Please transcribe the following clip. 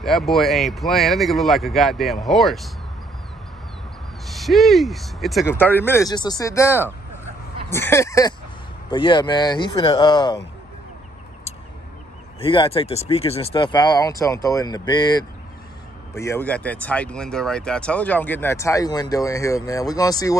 That boy ain't playing. That nigga look like a goddamn horse. Jeez. It took him 30 minutes just to sit down. But yeah, man, he finna, he gotta take the speakers and stuff out. I don't tell him throw it in the bed. But yeah, we got that tight window right there. I told y'all I'm getting that tight window in here, man. We're gonna see what.